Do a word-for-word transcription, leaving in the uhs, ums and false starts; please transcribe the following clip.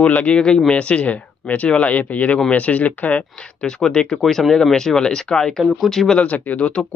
लगेगा कि मैसेज है, मैसेज वाला ऐप है। ये देखो मैसेज लिखा है, तो इसको देख के कोई समझेगा मैसेज वाला। इसका आइकन में कुछ भी बदल सकते हो दोस्तों।